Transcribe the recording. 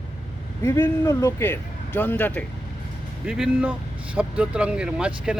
বিভিন্ন লোকের জঞ্জাটে, বিভিন্ন শব্দ তরঙ্গের মাঝখানে।